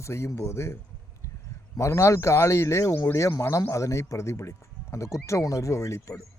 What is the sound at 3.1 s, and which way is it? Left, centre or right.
Speech, left.